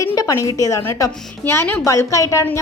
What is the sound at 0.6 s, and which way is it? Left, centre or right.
A woman's voice, left.